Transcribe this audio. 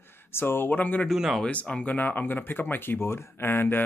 So what I'm gonna do now is I'm gonna pick up my keyboard and